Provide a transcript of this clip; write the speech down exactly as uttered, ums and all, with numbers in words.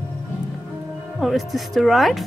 Or is this the right